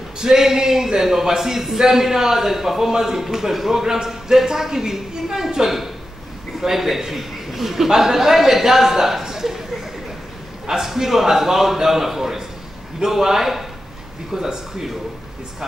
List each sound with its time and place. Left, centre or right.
0.2 s a man's voice: centre
10.7 s a man's voice: centre